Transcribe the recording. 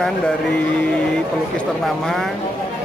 Dari pelukis ternama.